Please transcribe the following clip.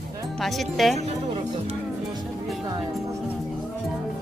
맛있대.